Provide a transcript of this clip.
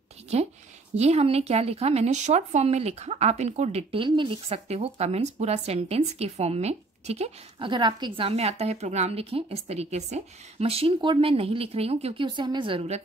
ठीक है, ये हमने क्या लिखा, मैंने शॉर्ट फॉर्म में लिखा, आप इनको डिटेल में लिख सकते हो कमेंट्स पूरा सेंटेंस के फॉर्म में। ठीक है, अगर आपके एग्जाम में आता है प्रोग्राम लिखें इस तरीके से। मशीन कोड मैं नहीं लिख रही हूँ क्योंकि उसे हमें जरूरत।